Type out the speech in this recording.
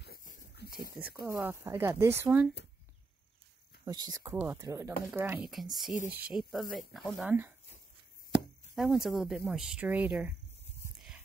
Take this glove off. I got this one, which is cool. I'll throw it on the ground. You can see the shape of it. Hold on. That one's a little bit more straighter.